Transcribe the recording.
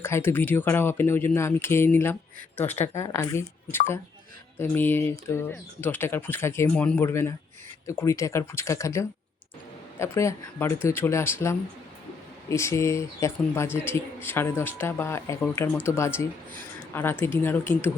খাই তো ভিডিও করা হবে না, ওই জন্য আমি খেয়ে নিলাম 10 টাকার আগে ফুচকা। তো মেয়ে তো 10 টাকার ফুচকা খেয়ে মন ভরবে না, তো 20 টাকার ফুচকা খেলো। তারপরে বাড়িতেও চলে আসলাম। এসে এখন বাজে ঠিক 10:30 বা 11টার মতো বাজে। আর রাতে ডিনারও কিন্তু।